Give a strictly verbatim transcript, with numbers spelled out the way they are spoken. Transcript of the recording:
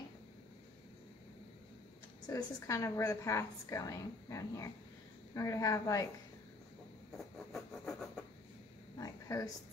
So this is kind of where the path's going down here. We're gonna have like, like posts.